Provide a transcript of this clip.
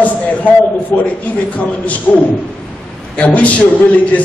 Us at home before they even come into school. And we should really just